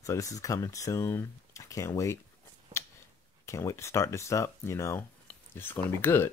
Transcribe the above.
So this is coming soon. I can't wait. Can't wait to start this up. This is going to be good.